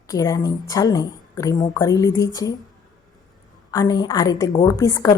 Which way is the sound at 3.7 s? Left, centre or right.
Centre.